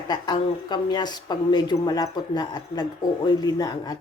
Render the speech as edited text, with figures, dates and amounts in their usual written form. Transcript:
Ang kamyas pag medyo malapot na at nag-o-oily na ang